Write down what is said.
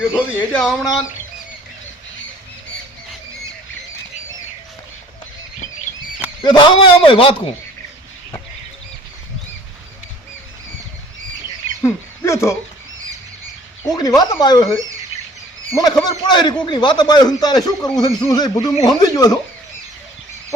પેથોથી હેડ્યા હમણાં. પેથા, આમાં આમાં વાત કહું. પેથો કોકની વાત આવ્યો છે, મને ખબર પડે રે, કોકની વાત આવ્યો છે ને તારે શું કરવું છે ને શું છે એ બધું હું સમજી ગયો છું.